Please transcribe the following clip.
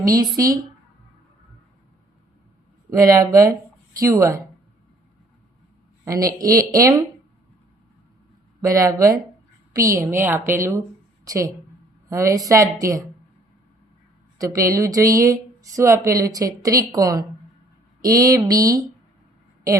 BC બરાબર QR અને AM બરાબર પીએમ એ આપેલું છે. હવે સાધ્ય. તો પેલું જોઈએ, શું આપેલું છે? ત્રિકોણ ABM.